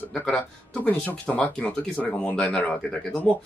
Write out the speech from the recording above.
だから、特に初期と末期の時それが問題になるわけだけども、